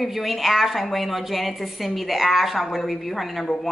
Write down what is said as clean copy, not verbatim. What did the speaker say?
Reviewing Ash, I'm waiting on Janet to send me the Ash. I'm going to review her in the number 1.